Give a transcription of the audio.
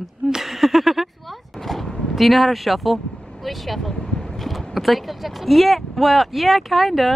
What? Do you know how to shuffle? What is shuffle? It's like, Michael Jackson? Yeah, well, yeah, kind of.